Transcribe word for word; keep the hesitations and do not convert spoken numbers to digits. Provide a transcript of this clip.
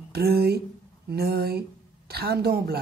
ब्रै नै थाम दङब्ला।